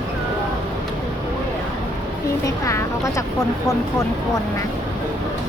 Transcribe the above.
พี่แม่ค้าเขาก็จะคนคนคนคนนะ